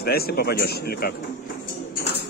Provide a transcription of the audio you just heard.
Да, если попадешь, или как?